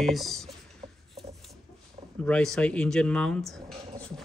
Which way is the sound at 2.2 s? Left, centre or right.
Centre.